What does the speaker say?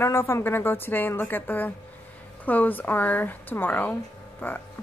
I don't know if I'm gonna go today and look at the clothes or tomorrow, but.